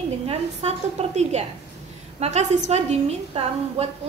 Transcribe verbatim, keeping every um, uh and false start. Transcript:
Dengan satu per tiga. Maka siswa diminta membuat